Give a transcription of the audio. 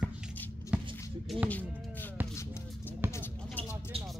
I'm not locked in all the.